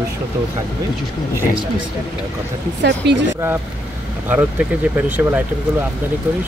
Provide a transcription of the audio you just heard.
ভবিষ্যতেও থাকবে সেই কথাটি। আমরা ভারত থেকে যে পেরিশেবল আইটেমগুলো আমদানি করি।